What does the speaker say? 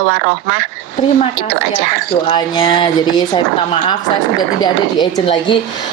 Warohmah. Terima kasih Itu aja. Atas doanya. Jadi saya minta maaf, saya sudah tidak ada di agent lagi.